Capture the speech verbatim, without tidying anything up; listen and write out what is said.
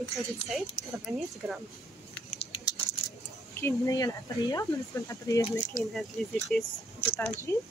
تسعة وتسعين أربعمية غرام. كاين هنايا العطريه. بالنسبة للعطريه هنا كاين هاد les épices de طاجين.